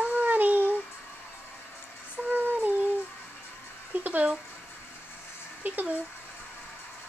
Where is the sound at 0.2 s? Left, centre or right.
Right.